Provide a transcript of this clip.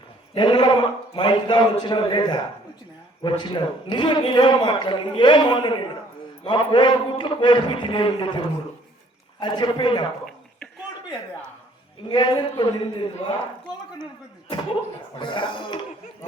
నిన్న మా ఇంటి దాకా వచ్చినావు లేదా? వచ్చినావు. నిజం, నేనేం మాట్లాడు, ఇంకేం అన్నా నేను. మా కోడి గుట్లు కోడి తినే ఉండే దేవుడు అది చెప్పే నాకు. ఇంకేం కొంచెం. కొడకా.